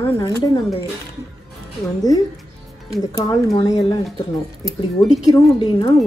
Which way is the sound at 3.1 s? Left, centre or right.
Centre.